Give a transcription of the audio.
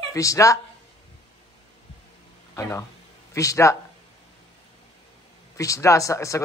Fish da? Ano? Fish da. Fish da, sagot.